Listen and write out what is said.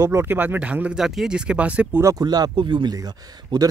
दो प्लॉट के बाद में ढांग लग जाती है, जिसके बाद से पूरा खुला आपको व्यू मिलेगा। उधर।